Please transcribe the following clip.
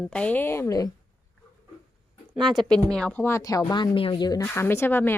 เต็มเลย น่าจะเป็นแมวเพราะว่าแถวบ้านแมวเยอะนะคะ ไม่ใช่ว่าแมว